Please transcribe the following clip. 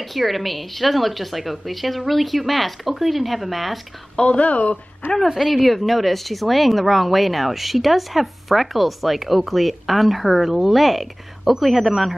Kira to me. She doesn't look just like Oaklee. She has a really cute mask. Oaklee didn't have a mask. Although, I don't know if any of you have noticed, she's laying the wrong way now. She does have freckles like Oaklee on her leg. Oaklee had them on her